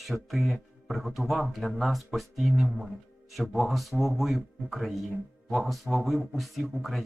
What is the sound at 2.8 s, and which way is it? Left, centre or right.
Music, centre.